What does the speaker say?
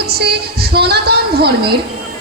হচ্ছে সনাতন ধর্মের।